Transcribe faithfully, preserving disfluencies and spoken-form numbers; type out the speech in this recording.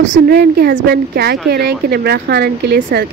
सुन रहे हैं इनके हस्बैंड क्या कह रहे हैं कि निमरा खान इनके लिए।